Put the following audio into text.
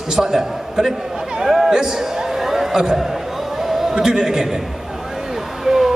It's like that. Got it? Yes? Okay. We'll do that again then.